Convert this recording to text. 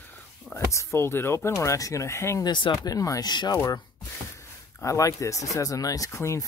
Let's fold it open. We're actually going to hang this up in my shower. I like this. This has a nice clean